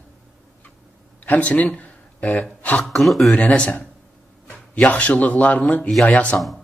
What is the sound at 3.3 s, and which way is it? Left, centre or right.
Speech, left.